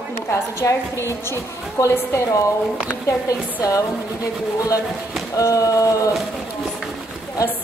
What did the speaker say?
No caso de artrite, colesterol, hipertensão, ele regula.